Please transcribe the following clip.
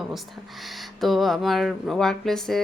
অবস্থা। তো আমার ওয়ার্ক প্লেসে।